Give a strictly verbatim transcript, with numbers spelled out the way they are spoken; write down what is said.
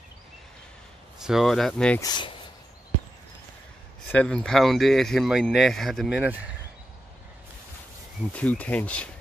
So that makes seven pound eight in my net at the minute. And two tench.